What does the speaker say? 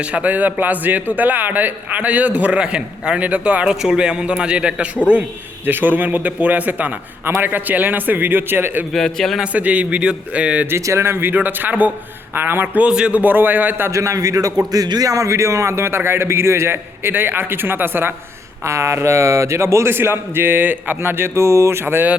27,000 plus যেহেতু, তাহলে 28,000 ধরে রাখেন, কারণ এটা তো আরও চলবে, এমন তো না যে এটা একটা শোরুম, যে শোরুমের মধ্যে পড়ে আছে তা না। আমার একটা চ্যানেল আছে, ভিডিও চ্যানেল আছে, যেই চ্যানেলে আমি ভিডিওটা ছাড়বো, আর আমার ক্লোজ যেহেতু বড় ভাই হয় তার জন্য আমি ভিডিওটা করতেছি। যদি আমার ভিডিওর মাধ্যমে তার গাড়িটা বিক্রি হয়ে যায়, এটাই, আর কিছু না তাছাড়া। আর যেটা বলতেছিলাম যে আপনার যেহেতু 27,000।